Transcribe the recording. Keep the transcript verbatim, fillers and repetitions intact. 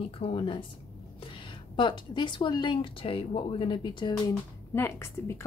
Corners. But this will link to what we're going to be doing next, because